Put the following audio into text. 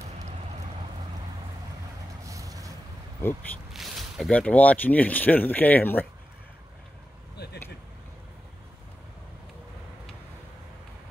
Oops. I got to watching you instead of the camera.